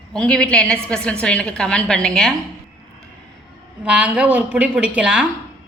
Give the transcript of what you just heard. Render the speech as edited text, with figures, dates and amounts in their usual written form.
உங்கள் வீட்டில் என்ன ஸ்பெஷல்னு சொல்லி எனக்கு கமெண்ட் பண்ணுங்கள். வாங்க ஒரு புடி பிடிக்கலாம்.